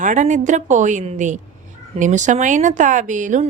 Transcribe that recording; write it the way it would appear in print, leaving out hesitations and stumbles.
నిద్రపోయింది. నిమిషమైన తాబేలు.